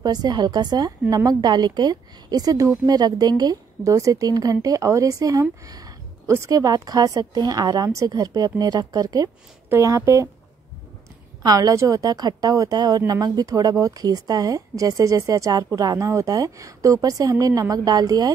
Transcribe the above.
ऊपर से हल्का सा नमक डाल कर इसे धूप में रख देंगे 2 से 3 घंटे और इसे हम उसके बाद खा सकते हैं आराम से घर पे अपने रख करके। तो यहाँ पे आंवला जो होता है खट्टा होता है और नमक भी थोड़ा बहुत खींचता है जैसे जैसे अचार पुराना होता है। तो ऊपर से हमने नमक डाल दिया है।